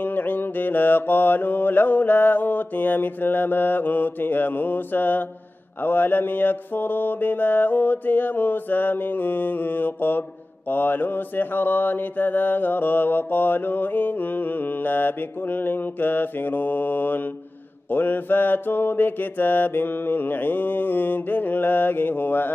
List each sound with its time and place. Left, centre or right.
0.0 s mantra: left